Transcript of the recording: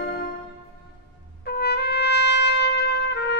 (no speech)